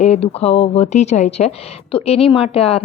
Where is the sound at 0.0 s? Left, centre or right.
Left.